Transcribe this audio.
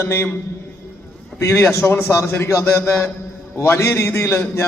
തന്നെയും PV Ashokan sir, ശരിക്കും അദ്ദേഹത്തെ വലിയ രീതിയിൽ ഞാൻ